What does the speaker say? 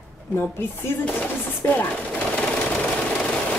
Não precisa de desesperar.